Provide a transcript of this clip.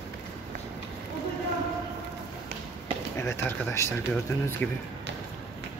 Evet arkadaşlar, gördüğünüz gibi.